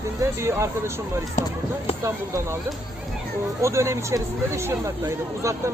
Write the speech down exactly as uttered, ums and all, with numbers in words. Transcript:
Bir arkadaşım var İstanbul'da. İstanbul'dan aldım. O, o dönem içerisinde de Şırnak'taydım. Uzaktan.